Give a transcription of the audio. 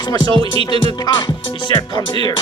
So he didn't come. He said, come here.